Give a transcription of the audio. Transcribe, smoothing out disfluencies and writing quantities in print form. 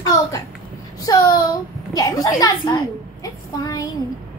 Oh, okay. So, yeah, it wasn't that bad. It's fine.